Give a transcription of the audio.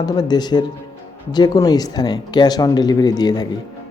মাধ্যমে দেশের যে কোনো স্থানে cash on delivery দিয়ে থাকি।